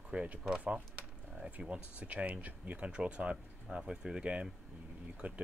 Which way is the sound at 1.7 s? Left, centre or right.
Right.